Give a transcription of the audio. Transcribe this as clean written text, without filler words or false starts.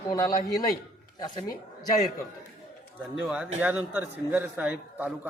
कोणालाही नाही असं मी जाहीर करतो. धन्यवाद. यानंतर सिंगर साहेब, तालुका.